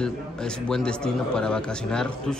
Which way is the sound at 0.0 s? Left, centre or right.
Centre.